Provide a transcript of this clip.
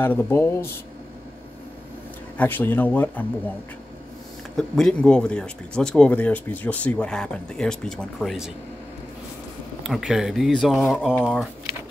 Out of the bowls. Actually, you know what? I won't. We didn't go over the airspeeds. Let's go over the airspeeds. You'll see what happened. The airspeeds went crazy. Okay, these are our